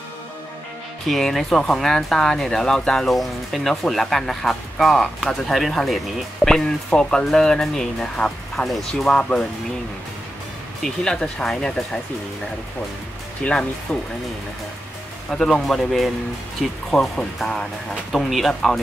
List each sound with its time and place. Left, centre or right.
1.0 s speech: centre
9.1 s speech: centre
10.8 s speech: centre
13.4 s speech: centre
15.3 s speech: centre